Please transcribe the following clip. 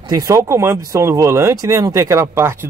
Tem só o comando de som do volante, né? Não tem aquela parte